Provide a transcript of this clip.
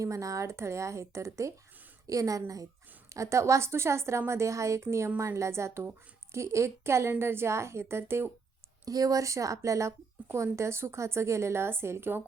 म्हणा अडथळे आहेत तर ते येणार नाहीत. आता वास्तुशास्त्रामध्ये हा एक नियम मानला जातो की एक कॅलेंडर जे आहे तर ते हे वर्ष आपल्याला कोणत्या सुखाचं गेलेलं असेल किंवा.